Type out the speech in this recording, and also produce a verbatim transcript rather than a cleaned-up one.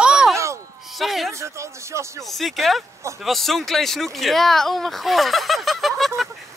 Oh! Zag je? Je bent enthousiast, joh. Ziek, hè? Er was zo'n klein snoekje. Ja, oh mijn god.